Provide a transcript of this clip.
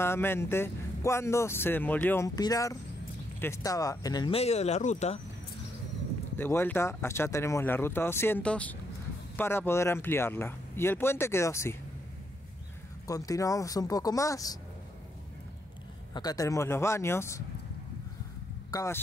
Cuando se demolió un pilar que estaba en el medio de la ruta. De vuelta, allá tenemos la ruta 200 para poder ampliarla. Y el puente quedó así. Continuamos un poco más. Acá tenemos los baños.